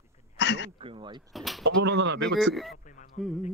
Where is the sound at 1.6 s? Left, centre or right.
Right.